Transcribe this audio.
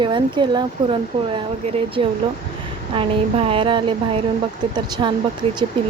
जेवण केलं, पुरणपोळ्या वगैरे जेवलो आणि बाहेर आले. बाहेरून बघते तर छान बकरीचे पिल्ले.